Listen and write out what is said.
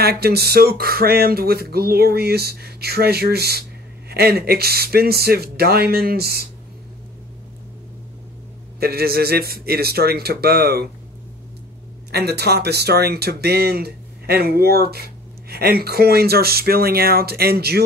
And so crammed with glorious treasures and expensive diamonds that it is as if it is starting to bow, and the top is starting to bend and warp, and coins are spilling out, and jewels.